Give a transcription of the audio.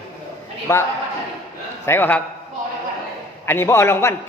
บ่ ใส่บ่ครับ อันนี้บ่เอารางวัล